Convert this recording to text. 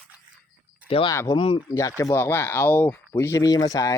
แต่ว่าผมอยากจะบอกว่าเอาปุ๋ยเคมีมาใส่